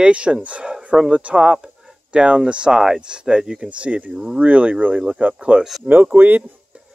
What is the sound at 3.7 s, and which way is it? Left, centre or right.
Speech, right.